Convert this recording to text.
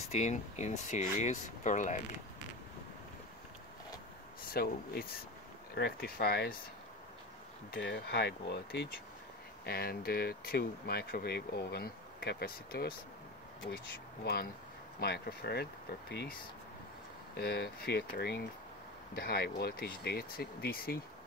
16 in series per leg. So it rectifies the high voltage, and two microwave oven capacitors, which 1 microfarad per piece, filtering the high voltage DC.